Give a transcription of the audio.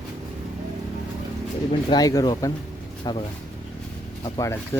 तरी पण ट्राय करू आपण. हा बघा, हा पाडा.